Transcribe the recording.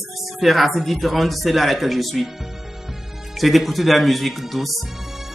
sphère assez différente de celle à laquelle je suis. C'est d'écouter de la musique douce.